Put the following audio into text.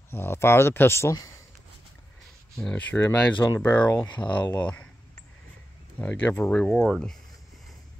Fire the pistol. And if she remains on the barrel, I'll give her a reward.